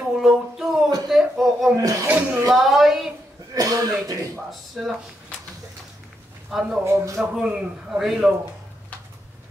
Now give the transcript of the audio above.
Duh lotute awm hun lai lo nei thin mah sela, an awmna hun a rei lo.